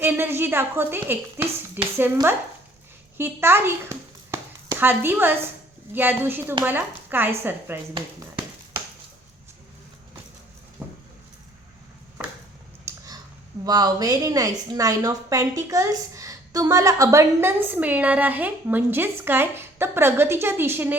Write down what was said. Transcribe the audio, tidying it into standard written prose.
Energy दाखवते. 31 डिसेंबर ही तारीख, हा दिवस, या दिवशी तुम्हाला काय सरप्राईज भेटणार आहे? Wow, very nice. Nine of Pentacles. तुम्हाला अबंडन्स मिळणार आहे. म्हणजेच काय, तर प्रगतीच्या दिशेने.